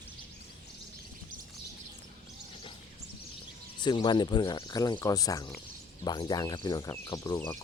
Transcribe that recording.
ซึ่งวัดนี่เพิ่นก็กำลังก่อสร้างบางอย่างครับพี่น้องครับก็บ่รู้ว่า